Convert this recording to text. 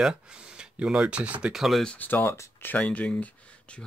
You'll notice the colours start changing to